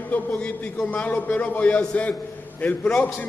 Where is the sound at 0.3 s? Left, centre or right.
Centre.